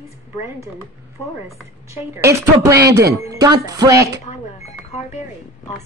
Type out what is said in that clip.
Brandon, Forest, Chater. It's for Brandon! Don't frick! Carberry.